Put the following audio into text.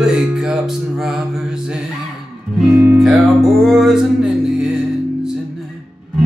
Play cops and robbers and cowboys and Indians in the.